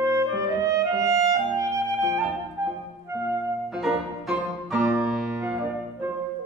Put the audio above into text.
(no speech)